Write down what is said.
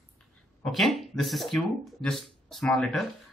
Okay, this is Q, just small letter.